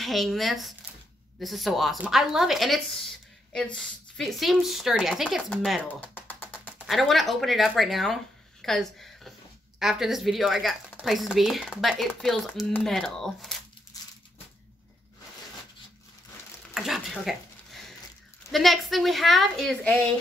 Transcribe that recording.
Hang this. This is so awesome. I love it. And it seems sturdy. I think it's metal. I don't want to open it up right now because after this video, I got places to be, but it feels metal. I dropped it. Okay. The next thing we have is a